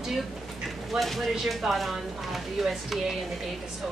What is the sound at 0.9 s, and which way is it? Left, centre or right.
Speech, centre.